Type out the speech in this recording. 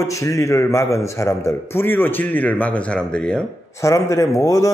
진리를 막은 사람들, 불의로 진리를 막은 사람들이에요. 사람들의 모든